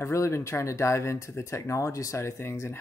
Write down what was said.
I've really been trying to dive into the technology side of things and